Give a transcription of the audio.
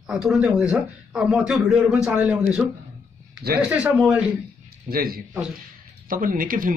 तुरुन्तै हुँदैछ। अब म त्यो भिडियोहरू पनि चाँडै ल्याउँदैछु। यस्तै छ मोबाइल टिभी। जयजी। हजुर। तपाईँले निकै फिल्म।